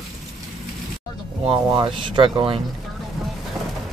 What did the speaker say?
Wawa is struggling.